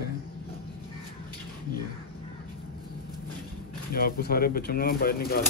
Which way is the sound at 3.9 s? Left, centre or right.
Left.